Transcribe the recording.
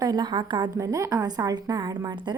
ಎಲ್ಲ ಹಾಕಾದಮೇಲೆ ಸಾಲ್ಟನ್ನ ಆ್ಯಡ್ ಮಾಡ್ತಾರೆ.